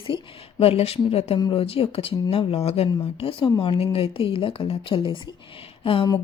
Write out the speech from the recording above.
వరలక్ష్మి వ్రతం రోజు ఒక చిన్న వ్లాగ్ అనమాట. సో మార్నింగ్ అయితే ఇలా కల్లాపు చల్లేసి.